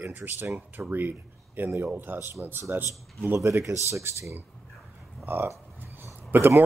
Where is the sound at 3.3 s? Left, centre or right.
Right.